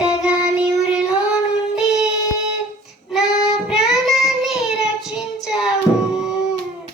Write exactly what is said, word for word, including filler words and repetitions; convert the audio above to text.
వేటగాని ఉరిలో నుండి నా ప్రాణాన్ని రక్షించావు.